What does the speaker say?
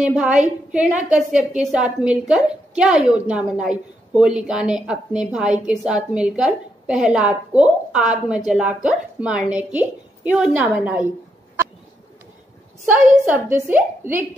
भाई हिरण्यकश्यप के साथ मिलकर क्या योजना बनाई? होलिका ने अपने भाई के साथ मिलकर प्रहलाद को आग में जलाकर मारने की योजना बनाई। सही शब्द से रिक्त।